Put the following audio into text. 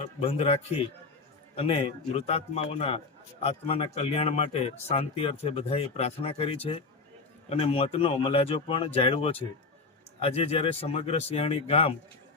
બંધ રાખી અને મૃતાત્માઓના આત્માના કલ્યાણ માટે શાંતિ અર્થે બધાએ પ્રાર્થના કરી છે અને મોતનો મલાજો પણ જાળવો છે. આજે જ્યારે સમગ્ર શિયાણી ગામ